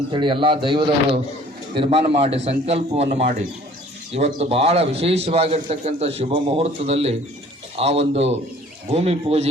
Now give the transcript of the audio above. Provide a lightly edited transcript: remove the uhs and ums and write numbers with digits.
ಅಂತೇಳಿ ಎಲ್ಲ ದೈವದವರು ತೀರ್ಮಾನ ಮಾಡಿ ಸಂಕಲ್ಪವನ್ನು ಮಾಡಿ ಇವತ್ತು ಬಹಳ ವಿಶೇಷವಾಗಿರ್ತಕ್ಕಂಥ ಶುಭ ಮುಹೂರ್ತದಲ್ಲಿ ಆ ಒಂದು ಭೂಮಿ ಪೂಜೆ.